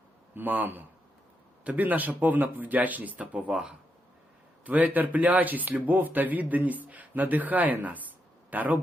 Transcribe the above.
Мамо, тобі наша повна вдячність та повага. Твоя терплячість, любов та відданість надихає нас та робить.